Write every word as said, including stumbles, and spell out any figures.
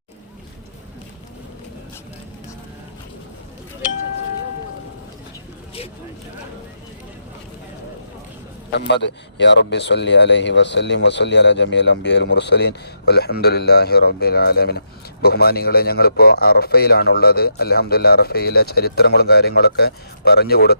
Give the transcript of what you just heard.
മുഹമ്മദ് യാ റബ്ബി സ്വല്ലി അലൈഹി വസല്ലിം വസല്ലി അലാ ജമീഅൽ അംബിയാ മുർസലീൻ വൽഹംദുലില്ലാഹി റബ്ബിൽ ആലമീൻ. ബഹുമാനികളെ, ഞങ്ങളിപ്പോൾ അറഫയിലാണുള്ളത്. അൽഹംദുലില്ലാ, അറഫയിലെ ചരിത്രങ്ങളും കാര്യങ്ങളൊക്കെ പറഞ്ഞു കൊടു.